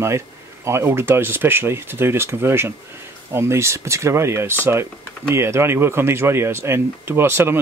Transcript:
Made. I ordered those especially to do this conversion on these particular radios. So yeah, they only work on these radios, and will I sell them?